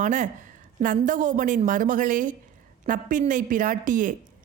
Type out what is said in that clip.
நந்தகோபனின் மருமகளே, நப்பின்னை பிராட்டியே.